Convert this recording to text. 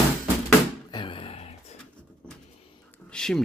Evet. Şimdi.